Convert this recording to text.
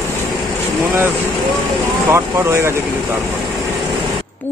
মনে হয় শর্ট ফট হয়ে গেছে কিছু তারপর।